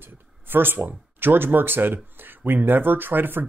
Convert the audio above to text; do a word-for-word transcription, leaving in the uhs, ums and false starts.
First one, George Merck said, "We never try to forget.